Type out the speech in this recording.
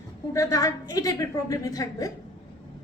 কোটা দাগ, এই টাইপের প্রবলেমই থাকবে।